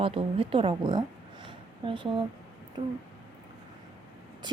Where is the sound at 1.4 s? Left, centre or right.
Right.